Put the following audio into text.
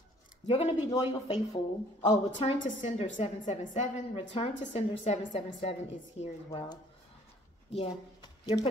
You're going to be loyal, faithful. Oh, return to sender 777. Return to sender 777 is here as well. Yeah. You're